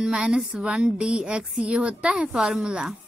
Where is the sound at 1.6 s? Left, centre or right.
Right.